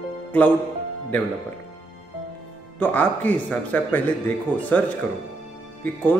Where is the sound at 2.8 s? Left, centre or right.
Centre.